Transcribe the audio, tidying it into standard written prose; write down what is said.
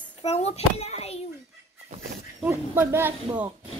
Throw a pillow. Oh, my MacBook.